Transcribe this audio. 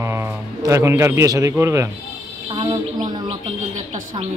তো এখনকার বিয়ে শাদী করবেন? আমার মনের মতন যদি একটা স্বামী।